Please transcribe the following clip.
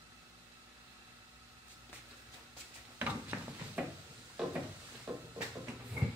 (no speech)